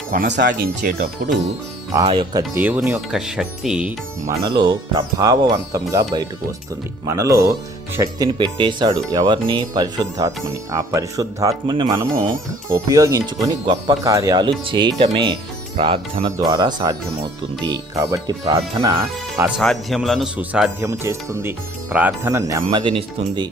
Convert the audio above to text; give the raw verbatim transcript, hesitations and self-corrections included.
కొనసాగించేటప్పుడు ఆ యొక్క దేవుని యొక్క శక్తి మనలో ప్రభావవంతంగా బయటకు వస్తుంది. మనలో శక్తిని పెట్టేశాడు. ఎవరిని? పరిశుద్ధాత్ముని. ఆ పరిశుద్ధాత్ముని మనము ఉపయోగించుకొని గొప్ప కార్యాలు చేయటమే ప్రార్థన ద్వారా సాధ్యమవుతుంది. కాబట్టి ప్రార్థన అసాధ్యములను సుసాధ్యము చేస్తుంది. ప్రార్థన నెమ్మదినిస్తుంది.